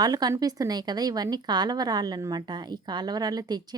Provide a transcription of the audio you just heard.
రాళ్ళు కనిపిస్తున్నాయి కదా, ఇవన్నీ కాలువ రాళ్ళు అనమాట. ఈ కాలువ రాళ్ళు తెచ్చి.